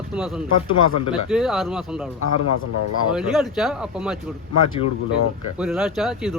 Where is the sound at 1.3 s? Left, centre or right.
Centre.